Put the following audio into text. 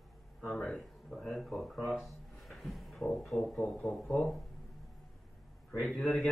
I'm ready. Go ahead, pull across. Pull, pull, pull, pull, pull. Great, do that again.